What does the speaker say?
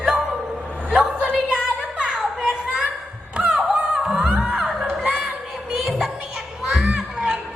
ลุงสุริยาหรือเปล่าเพคะโอ้โห รูปร่างนี่มีเสน่ห์มากเลย